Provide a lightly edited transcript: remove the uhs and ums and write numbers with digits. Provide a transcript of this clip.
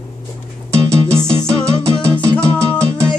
The song was called.